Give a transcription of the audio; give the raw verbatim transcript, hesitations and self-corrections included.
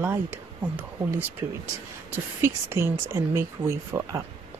On the Holy Spirit to fix things and make way for her.